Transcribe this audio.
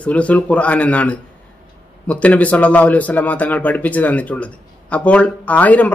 സുലുസുൽ ഖുർആൻ എന്നാണ് മുത്തുനബി സല്ലല്ലാഹു അലൈഹി വസല്ലമ തങ്ങൾ പഠിപ്പിച്ചു തന്നിട്ടുള്ളത്. അപ്പോൾ 1000